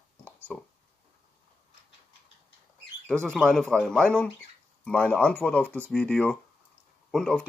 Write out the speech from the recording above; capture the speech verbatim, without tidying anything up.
So. Das ist meine freie Meinung, meine Antwort auf das Video und auf